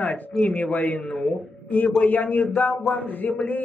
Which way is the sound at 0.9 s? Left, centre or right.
Centre.